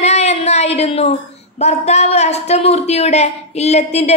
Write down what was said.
എന്നായിരുന്നു. ഭർത്താവ് അഷ്ടമൂർത്തിയുടെ ഇല്ലത്തിന്റെ.